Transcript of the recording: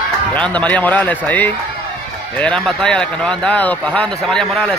Grande María Morales ahí. Qué gran batalla la que nos han dado, fajándose María Morales.